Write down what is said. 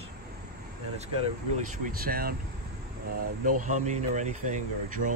And it's got a really sweet sound. No humming or anything or a drone.